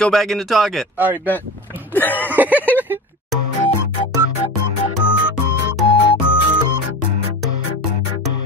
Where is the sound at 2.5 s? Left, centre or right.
Left.